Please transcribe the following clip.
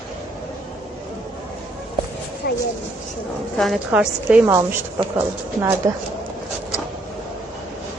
Hayır. Bir tane kar spreyi mi almıştık bakalım. Nerede?